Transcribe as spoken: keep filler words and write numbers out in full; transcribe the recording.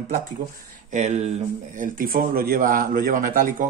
Plástico, el, el tifón lo lleva, lo lleva metálico.